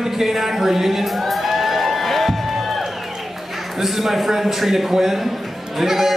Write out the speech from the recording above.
The KNAC reunion. This is my friend Trina Quinn. Does anybody